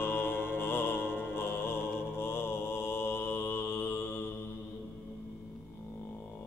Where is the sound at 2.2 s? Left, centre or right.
Left.